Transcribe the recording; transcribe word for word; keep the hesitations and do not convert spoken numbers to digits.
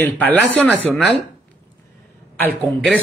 El Palacio Nacional al Congreso.